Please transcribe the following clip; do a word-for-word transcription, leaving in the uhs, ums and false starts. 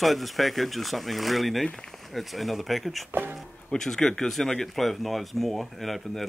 Inside this package is something I really need. It's another package, which is good because then I get to play with knives more and open that.